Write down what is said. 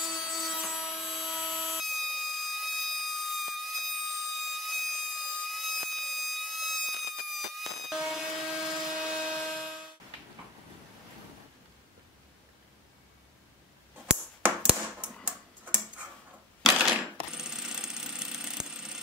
(no speech)